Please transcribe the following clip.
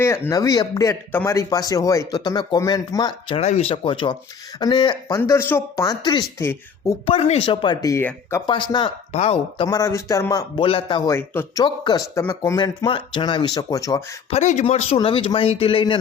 નવી અપડેટ તમારી પાસે હોય તો તમે કોમેન્ટમાં જણાવી શકો છો. અને 1535થી ઉપરની સપાટીએ કપાસના ભાવ તમારા વિસ્તારમાં બોલાતા હોય તો ચોક્કસ તમે કોમેન્ટમાં જણાવી શકો છો. ફરી જ મળશું નવી જ માહિતી લઈને.